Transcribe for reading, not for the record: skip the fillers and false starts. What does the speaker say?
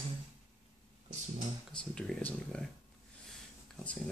Got some Doritos on the go. Can't see.